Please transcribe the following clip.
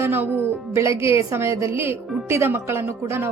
ನಾವು ಬೆಳಗ್ಗೆ ಸಮಯದಲ್ಲಿ ಹುಟ್ಟಿದ ಮಕ್ಕಳನ್ನು ಕೂಡ ನಾವು.